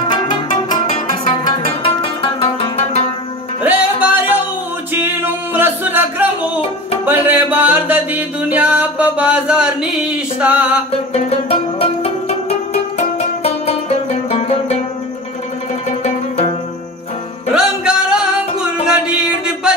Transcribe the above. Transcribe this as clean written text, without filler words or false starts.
ریبار یو چې نوم رسول اکرم، بل ریبار د دې دنیا په بازار نشتا. رنګارنګ ګلونه ډېر دي په.